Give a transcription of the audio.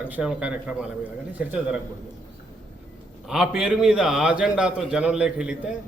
సంక్షేమ కార్యక్రమాల మీద కానీ చర్చ జరగకూడదు. ఆ పేరు మీద ఆ అజెండాతో జనంలోకి వెళితే.